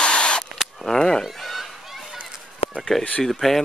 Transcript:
All right. Okay, see the pan?